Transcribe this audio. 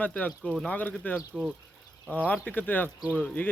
ಹಕ್ಕು, ನಾಗರಿಕತೆ ಹಕ್ಕು, ಆರ್ಥಿಕತೆ ಹಕ್ಕು, ಹೀಗೆ.